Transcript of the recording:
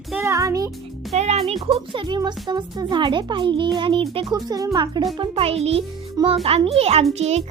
तर आम्ही खूप सर्व मस्त मस्त झाडे पाहिली आणि ते खूप सर्व माकडं पण पाहिली. मग आम्ही आमची एक.